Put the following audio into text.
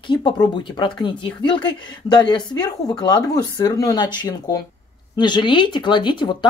Попробуйте, проткните их вилкой. Далее сверху выкладываю сырную начинку. Не жалеете, кладите вот так.